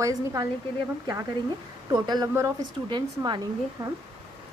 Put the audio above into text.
Boys निकालने के लिए अब हम क्या करेंगे, total number of students मानेंगे हम।